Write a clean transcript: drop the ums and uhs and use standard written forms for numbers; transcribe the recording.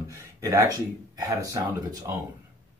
It actually had a sound of its own.